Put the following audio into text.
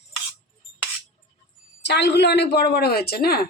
চালগুলো অনেক বড় বড় হয়েছে না?